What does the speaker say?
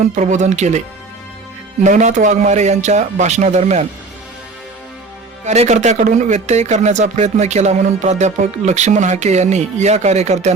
प्रबोधन केले. नवनाथ वाघमारे यांच्या भाषणादरम्यान कार्यकर्त्याकडून व्यत्यय करण्याचा प्रयत्न केला म्हणून प्राध्यापक लक्ष्मण हाके यांनी या कार्यकर्त्यांना.